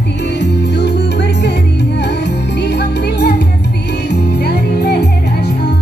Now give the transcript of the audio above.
Tubuh berkeringat, diambillah tasbih dari leher.